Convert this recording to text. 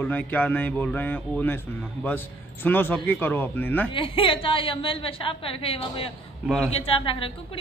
रहे हैं क्या नहीं बोल रहे हैं वो नहीं सुनना, बस सुनो सबकी, करो अपनी ना। ये चाहे मेल में साफ कर के बाबा के चाप रख रहे कुकड़ी।